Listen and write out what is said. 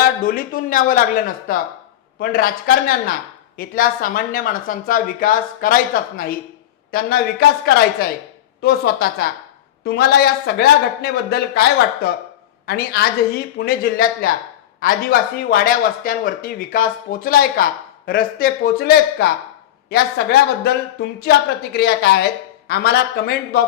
डोलीतून न्यावं लागलं नसतं. पण राजकारण्यांना इथल्या सामान्य माणसांचा विकास करायचाच नाही, त्यांना विकास करायचा आहे तो स्वतःचा. तुम्हाला या सगळ्या घटनेबद्दल काय वाटतं आणि आजही पुणे जिल्ह्यातल्या आदिवासी वाड्या वस्त्यांवरती विकास पोचलाय का, रस्ते पोचलेत का, या सगळ्याबद्दल तुमच्या प्रतिक्रिया काय आहेत आम्हाला कमेंट बॉक्स.